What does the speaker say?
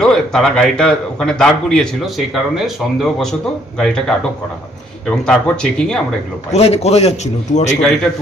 তারা গাড়িটা ওখানে দাঁড় করিয়েছিল, সেই কারণে সন্দেহবশত গাড়িটাকে আটক করা হয় এবং তারপর চেকিংয়ে আমরা এগুলো পাই। কোথায় কোথায় যাচ্ছিল? এই গাড়িটা।